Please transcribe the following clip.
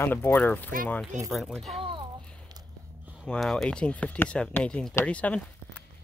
On the border of Fremont and Brentwood. Wow, 1857, 1837?